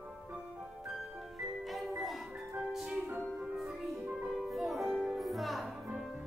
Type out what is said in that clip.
And walk. 2, 3, 4, 5.